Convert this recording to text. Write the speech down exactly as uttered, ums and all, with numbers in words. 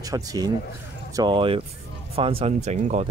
出錢再翻新整個。